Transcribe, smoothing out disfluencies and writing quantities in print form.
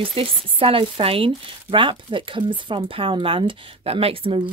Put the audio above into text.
Use this cellophane wrap that comes from Poundland that makes them a